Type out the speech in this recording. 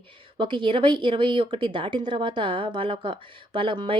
ఒక 20, 21 దాటిన తర్వాత వాళ్ళ.